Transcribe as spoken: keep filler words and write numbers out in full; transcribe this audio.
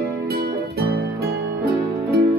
(no speech)